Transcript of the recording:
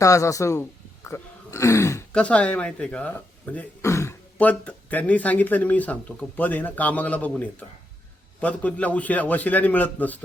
असं कसं आहे माहिती आहे का, म्हणजे पद त्यांनी सांगितलं आणि मी सांगतो की पद आहे ना कामाला बघून येतं, पद कुठल्या वशिल्याने मिळत नसतं.